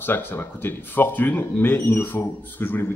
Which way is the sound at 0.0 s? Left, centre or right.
Left.